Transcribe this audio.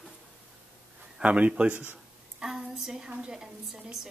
How many places? 333.